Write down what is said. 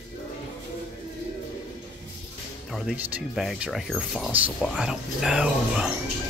Are these two bags right here fossil? I don't know.